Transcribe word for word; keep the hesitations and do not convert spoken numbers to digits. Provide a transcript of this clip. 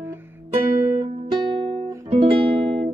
(no speech)